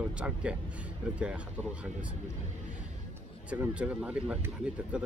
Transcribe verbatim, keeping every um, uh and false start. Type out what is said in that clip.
짧게 이렇게 하도록 하겠습니다. 지금 제가 날이 많이 덥거든요.